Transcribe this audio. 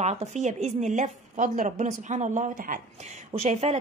العاطفية بإذن الله بفضل ربنا سبحانه الله وتعالى. وشايفه لك.